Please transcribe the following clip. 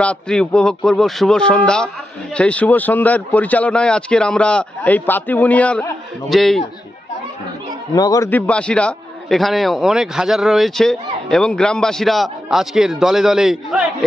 রাত্রি উপভোগ করব শুভ সন্ধ্যা। সেই শুভ সন্ধ্যার পরিচালনায় আজকের আমরা এই পাতিবুনিয়ার যেই নগরদ্বীপবাসীরা এখানে অনেক হাজার রয়েছে এবং গ্রামবাসীরা আজকের দলে দলে।